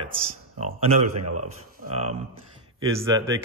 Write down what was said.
Well, another thing I love is that they